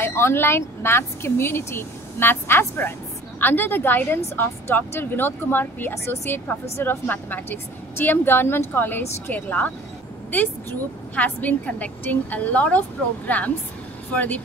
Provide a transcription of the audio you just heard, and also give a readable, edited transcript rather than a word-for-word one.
Online maths community, Maths Aspirants. Under the guidance of Dr. Vinodkumar P., Associate Professor of Mathematics, TM Government College, Kerala, this group has been conducting a lot of programs for the